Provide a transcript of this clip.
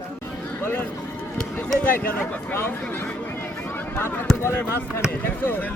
বলের নিচে যায় কেন? পা থাকে বলের মাঝখানে, দেখছো?